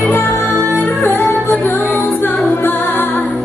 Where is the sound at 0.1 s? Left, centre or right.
Left.